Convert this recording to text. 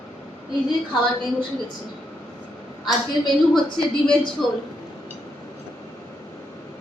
এই যে খাবার নিয়ে বসে গেছি। আজকের মেনু হচ্ছে ডিমের ঝোল।